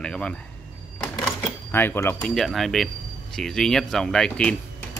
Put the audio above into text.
Này các bác này. Hai quả lọc tĩnh điện hai bên, chỉ duy nhất dòng Daikin.